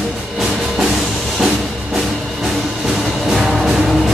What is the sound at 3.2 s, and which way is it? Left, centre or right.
Music, centre.